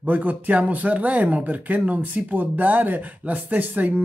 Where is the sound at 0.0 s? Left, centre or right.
Right.